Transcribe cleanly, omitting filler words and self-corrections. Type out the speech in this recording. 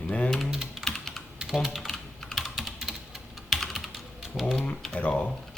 얘는 form error.